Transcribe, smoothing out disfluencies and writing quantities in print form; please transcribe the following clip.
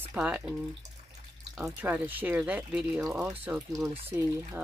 Pot, and I'll try to share that video also if you want to see how.